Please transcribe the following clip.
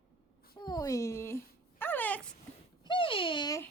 Ui. Alex! Hei!